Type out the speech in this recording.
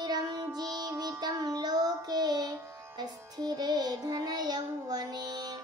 जीवितं लोके अस्थिरे धनयौवने।